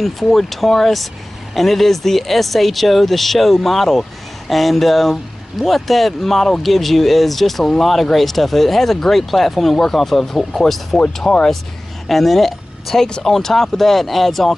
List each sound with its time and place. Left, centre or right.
0.0 s speech: centre
11.3 s speech: centre
12.1 s speech: centre